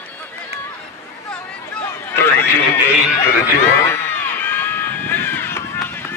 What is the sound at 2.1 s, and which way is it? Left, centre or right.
Run, left.